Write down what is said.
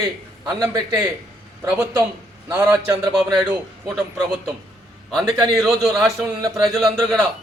అన్నం పెట్టే ప్రభుత్వం నారా చంద్రబాబు నాయుడు కూటమి ప్రభుత్వం. అందుకని ఈరోజు రాష్ట్రంలో ఉన్న ప్రజలందరూ కూడా.